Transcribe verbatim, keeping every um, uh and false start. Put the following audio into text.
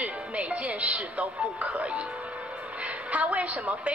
每件事都不可以。他为什么非？